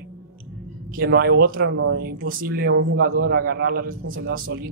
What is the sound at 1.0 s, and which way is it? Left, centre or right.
Speech, right.